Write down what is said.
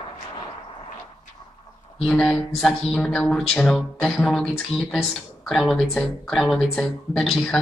Jiné, zatím neurčeno, technologický test, Kralovice, Kralovice, Bedřicha.